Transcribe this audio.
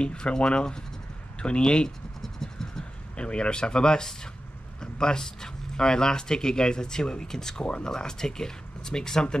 For one off, 28. And we got ourselves a bust. A bust. All right, last ticket, guys. Let's see what we can score on the last ticket. Let's make something.